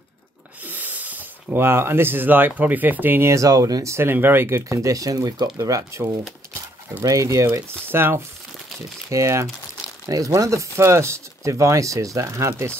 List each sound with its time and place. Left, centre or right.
0.7 s a sound: right
1.6 s speech: right
3.3 s speech: right
3.9 s speech: right
4.6 s speech: right
7.0 s speech: right
7.9 s speech: right
9.1 s speech: right
10.0 s speech: right